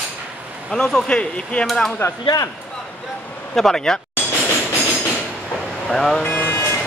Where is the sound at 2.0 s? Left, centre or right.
Left.